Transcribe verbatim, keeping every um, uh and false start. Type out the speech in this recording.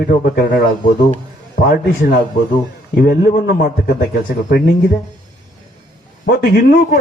ಪೀಠೋಪಕರಣಗಳಾಗ್ಬೋದು, partition ಆಗ್ಬೋದು, ಇವೆಲ್ಲವನ್ನು ಮಾಡ್ತಕ್ಕಂಥ ಕೆಲಸಗಳು ಪೆಂಡಿಂಗ್ ಇದೆ. ಮತ್ತು ಇನ್ನೂ ಕೂಡ.